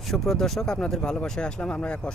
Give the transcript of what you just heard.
সুপ্রিয় দর্শক, আপনাদের ভালোবাসায় আসলাম আমরা এক।